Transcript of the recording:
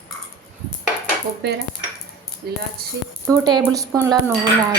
కొబ్బరి, ఇలాచి, 2 టేబుల్ స్పూన్ల నువ్వులు యాడ్.